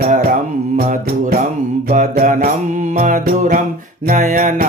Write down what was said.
करं मधुरं वदनं मधुरं नयनं।